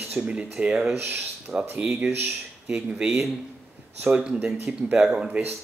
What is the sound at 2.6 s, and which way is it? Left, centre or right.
Speech, right.